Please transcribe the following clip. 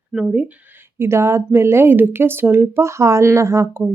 ನೋಡಿ, ಇದಾದಮೇಲೆ ಇದಕ್ಕೆ ಸ್ವಲ್ಪ ಹಾಲನ್ನ ಹಾಕ್ಕೊಂಡು.